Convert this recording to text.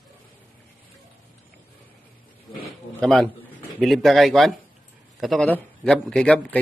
Come on. Believe ka kay Kwan? Kato, kato. Gab, kay Gab, kay.